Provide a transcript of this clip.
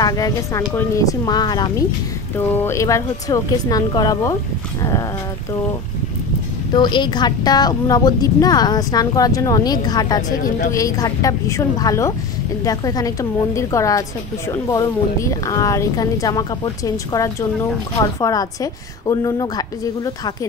আগে আগে স্নান করে নিয়েছি মা আর আমি। তো এবার হচ্ছে ওকে স্নান করাবো। তো এই ঘাটটা নবদ্বীপ না, স্নান করার জন্য অনেক ঘাট আছে, কিন্তু এই ঘাটটা ভীষণ ভালো। দেখো এখানে একটা মন্দির করা আছে, ভীষণ বড় মন্দির। আর এখানে জামা কাপড় চেঞ্জ করার জন্য ঘর ফর আছে, অন্য অন্য ঘাটে যেগুলো থাকে।